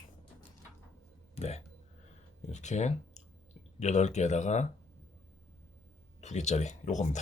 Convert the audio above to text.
네, 이렇게 8개에다가 2개짜리 요겁니다.